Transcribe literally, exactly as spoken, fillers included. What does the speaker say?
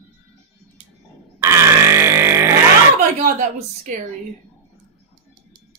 Oh my god, that was scary.